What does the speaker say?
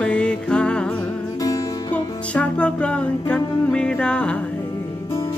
ไม่ขาด ภพชาติว่าร่างกันไม่ได้